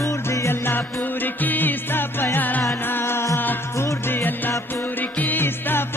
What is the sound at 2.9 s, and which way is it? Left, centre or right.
Music, left.